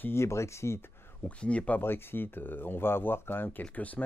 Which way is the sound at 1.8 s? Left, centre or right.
Left.